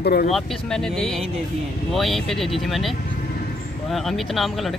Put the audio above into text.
वापस मैंने दी, वो यहीं पे दे दी थी मैंने। अमित नाम का लड़का।